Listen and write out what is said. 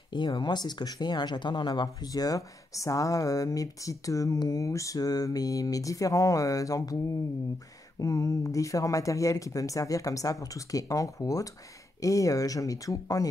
Et moi, c'est ce que je fais, hein. J'attends d'en avoir plusieurs. Ça, mes petites mousses, mes différents embouts ou différents matériels qui peuvent me servir comme ça pour tout ce qui est encre ou autre. Et je mets tout en une.